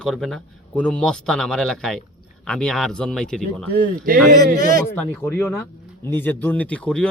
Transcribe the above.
করবে না। কোনো মস্তান আমার এলাকায় আমি আর জন্মাইতে দিব না। আমি নিজে মস্তানি করিও না, নিজে দুর্নীতি করিও।